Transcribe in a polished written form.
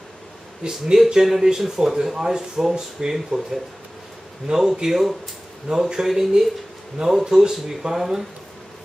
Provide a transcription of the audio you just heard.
It's new generation for the iPhone screen protector. No gear, no training need, no tools requirement.